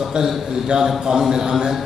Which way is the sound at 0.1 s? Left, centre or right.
Right.